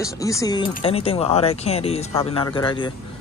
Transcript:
You see, anything with all that candy is probably not a good idea.